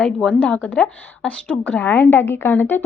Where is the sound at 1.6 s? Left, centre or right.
Left.